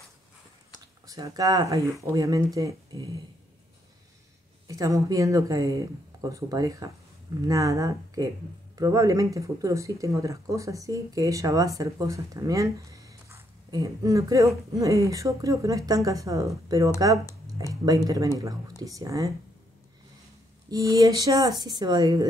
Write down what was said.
O sea, acá hay, obviamente, estamos viendo que con su pareja nada, que probablemente en futuro sí tenga otras cosas, sí, que ella va a hacer cosas también. No creo, yo creo que no están casados, pero acá va a intervenir la justicia, ¿eh? Y ella sí se va.